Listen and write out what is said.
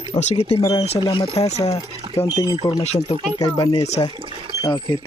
O sige, te, maraming salamat ha sa kaunting impormasyon tungkol kay Vanessa. Okay.